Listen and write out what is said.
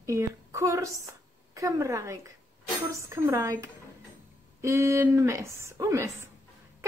I'r cwrs Cymraeg. Cwrs Cymraeg un mes. Un mes.